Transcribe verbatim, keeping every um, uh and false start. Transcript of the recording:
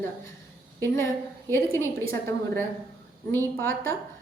என்ன, எதுக்கு நீ இப்படி சத்தம் போடுற? நீ பார்த்தா.